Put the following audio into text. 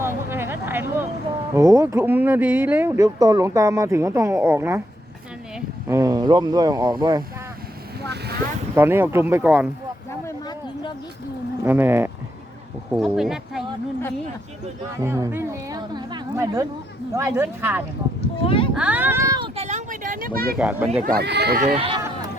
ไหนก็ถ่ายรูป โอ้โหคลุมนะดีแล้ว เดี๋ยวตอนหลวงตามาถึงก็ต้องเอาออกนะ นั่นเอง เออร่มด้วยเอาออกด้วย ตอนนี้เอาคลุมไปก่อน ยังไม่มาถึงดอกยิบอยู่ นั่นแหละโอ้โห เขาไปรัดไทยอยู่นู่นนี้ อืม ไม่แล้ว ไม่เดินไม่เดินขาด อ้าวแต่ลองไปเดินเนี่ย บรรยากาศบรรยากาศโอเค